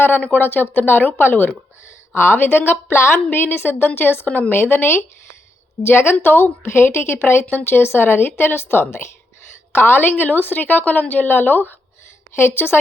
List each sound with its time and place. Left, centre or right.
0.3 s speech: left
9.7 s a woman's voice: left